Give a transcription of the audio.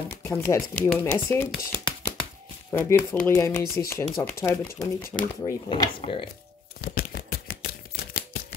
Comes out to give you a message for our beautiful Leo musicians, October 2023, please, Spirit.